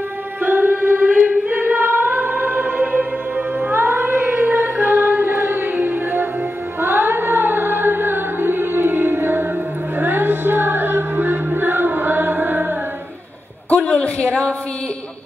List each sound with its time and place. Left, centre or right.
0.4 s choir: right
1.3 s music: right
13.7 s a sound: left